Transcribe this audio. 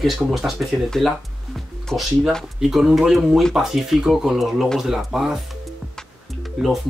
Que es como esta especie de tela cosida y con un rollo muy pacífico con los logos de la paz, Love.